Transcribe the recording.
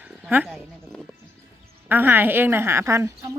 ฮะ ใส่ในกระติก เอาหายให้เองนะ5,000